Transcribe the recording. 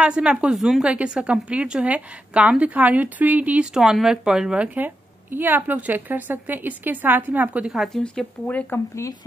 से मैं आपको जूम करके इसका कंप्लीट जो है काम दिखा रही हूँ। 3D stone work pearl work है, ये आप लोग चेक कर सकते हैं। इसके साथ ही मैं आपको दिखाती हूँ इसके पूरे कंप्लीट।